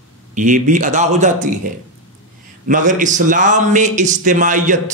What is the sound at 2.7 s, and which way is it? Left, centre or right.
A man's voice, right.